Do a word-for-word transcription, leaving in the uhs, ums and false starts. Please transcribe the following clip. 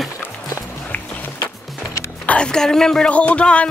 I've got to remember to hold on.